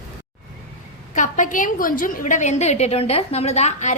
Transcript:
കപ്പയ്ക്കയും കൊഞ്ചും ഇവിടെ വെന്ത് കിട്ടിയിട്ടുണ്ട്. നമ്മളിതാ അര